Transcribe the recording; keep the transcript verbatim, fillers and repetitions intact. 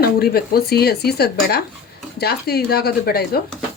ನಾವು ಹುರಿಬೇಕು. ಸೀ ಸೀಸೋದು ಬೇಡ, ಜಾಸ್ತಿ ಇದಾಗೋದು ಬೇಡ ಇದು.